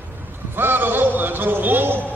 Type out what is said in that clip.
Vader Rob en zoon Roel.